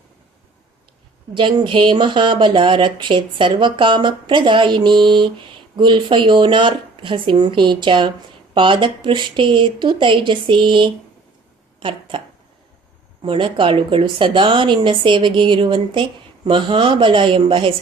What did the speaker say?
ಜಂಘೆ ಮಹಾಬಲ ರಕ್ಷೇತ್ ಸರ್ವಕಾಮಪ್ರದಾಯಿನಿ ಗುಲ್ಫಯೋನಾರ್ಹಸಿಂಹಿ ಚ ಪಾದಪೃಷ್ಠೇ ತು ತೈಜಸಿ. ಅರ್ಥ: ಮೊಣಕಾಲುಗಳು ಸದಾ ನಿನ್ನ ಸೇವೆಗೆ ಇರುವಂತೆ ಮಹಾಬಲ ಎಂಬ ಹೆಸರು.